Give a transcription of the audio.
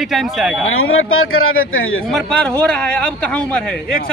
Time से आएगा। उम्र पार करा देते हैं ये। उम्र पार हो रहा है, अब कहाँ उम्र है? एक।